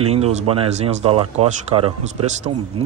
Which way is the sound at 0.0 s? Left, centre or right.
Centre.